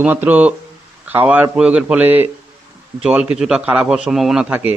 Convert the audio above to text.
শুধুমাত্র খাওয়ার প্রয়োগের ফলে জল কিছুটা খারাপ হওয়ার সম্ভাবনা থাকে।